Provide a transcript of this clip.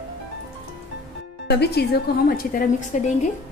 सभी चीज़ों को हम अच्छी तरह मिक्स कर देंगे।